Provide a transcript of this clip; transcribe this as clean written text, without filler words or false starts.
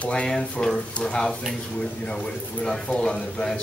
Plan for how things would unfold on the bench.